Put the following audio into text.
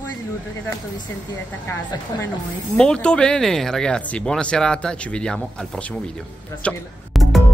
Voi di lui, perché tanto vi sentirete a casa come noi. Molto bene ragazzi, buona serata e ci vediamo al prossimo video. Ciao. Grazie mille.